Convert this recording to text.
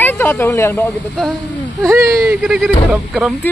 Cha chong liang doh kit ta. Hey, kiri, kiri, karam, karam ti.